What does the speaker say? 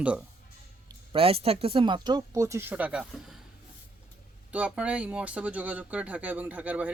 Price থাকতেছে মাত্র 2500 টাকা। তো আপনারা ইমো হোয়াটসঅ্যাপে যোগাযোগ করে ঢাকা এবং ঢাকার বাইরে।